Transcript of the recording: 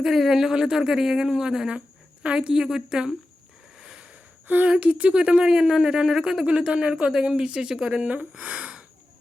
তরকারি রান্না বলে তরকারি এখানে মজা না। আর কি করতাম, আর কিচ্ছু করতাম আর না। রান্নার কথাগুলো তো আপনার কথা বিশ্বাস করেন না।